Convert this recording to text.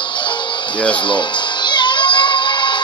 Yes, Lord.